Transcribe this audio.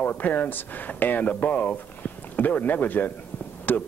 Our parents and above, they were negligent to